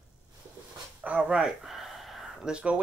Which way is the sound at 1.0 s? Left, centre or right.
Right.